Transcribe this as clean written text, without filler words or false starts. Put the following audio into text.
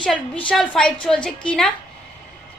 বিশাল বিশাল fight চলছে কি না।